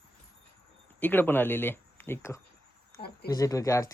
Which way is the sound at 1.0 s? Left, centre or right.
Centre.